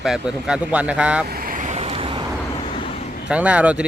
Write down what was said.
8 เปิดทำการทุกวันนะครับ ครั้งหน้าเราจะ